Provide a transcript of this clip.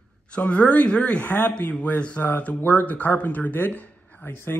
So I'm very, very happy with the work the carpenter did. I think.